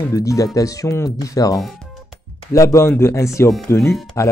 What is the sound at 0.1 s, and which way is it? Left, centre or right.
Speech, left.